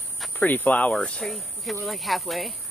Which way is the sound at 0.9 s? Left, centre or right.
Centre.